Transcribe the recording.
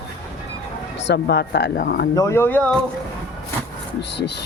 Sa bata lang ano. Yo, yo, yo! This is